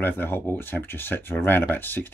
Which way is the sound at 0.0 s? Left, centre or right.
Left.